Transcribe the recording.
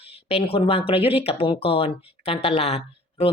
เป็นคนวางกลยุทธ์ให้กับองค์กร การตลาด